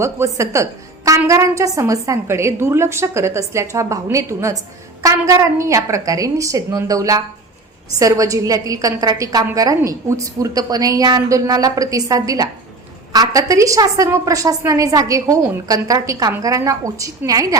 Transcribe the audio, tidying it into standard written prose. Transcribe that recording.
व सतत कामगारांच्या समस्यांकडे दुर्लक्ष करत असल्याच्या भावनेतूनच कामगारांनी या प्रकारे निषेध नोंदवला. सर्व जिल्ह्यातील कंत्राटी कामगारांनी उत्स्फूर्तपणे या आंदोलनाला प्रतिसाद दिला. आता तरी शासन व प्रशासनाने जागे होऊन कंत्राटी कामगारांना उचित न्याय द्यावा.